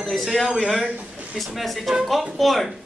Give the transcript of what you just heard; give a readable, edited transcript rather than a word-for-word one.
Isaiah, we heard his message of comfort.